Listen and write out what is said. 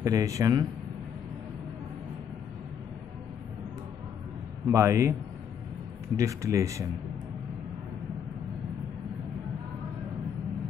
Separation by distillation.